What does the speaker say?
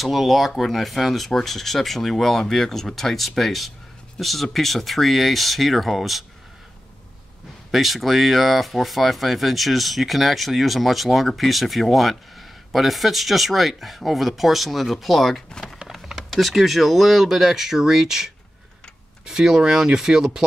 It's a little awkward, and I found this works exceptionally well on vehicles with tight space. This is a piece of 3/8 heater hose. Basically 4, 5, 5 inches. You can actually use a much longer piece if you want, but it fits just right over the porcelain of the plug. This gives you a little bit extra reach. Feel around, you feel the plug.